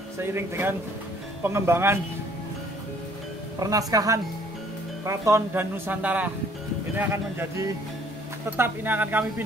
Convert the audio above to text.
Seiring dengan pengembangan pernaskahan Kraton dan Nusantara, ini akan menjadi tetap, ini akan kami.